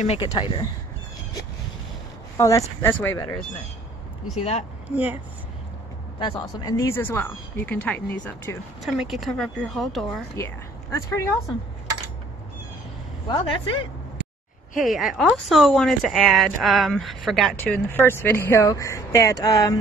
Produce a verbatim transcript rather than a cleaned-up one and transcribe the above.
Make it tighter. Oh, that's, that's way better, isn't it? You see that? Yes. That's awesome. And these as well. You can tighten these up too. To make it cover up your whole door. Yeah. That's pretty awesome. Well, that's it. Hey, I also wanted to add, um, forgot to in the first video, that um,